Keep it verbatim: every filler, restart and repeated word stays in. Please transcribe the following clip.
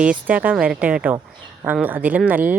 വേസ്റ്റാക്കാൻ വരട്ടെ കേട്ടോ. അതിലും നല്ല.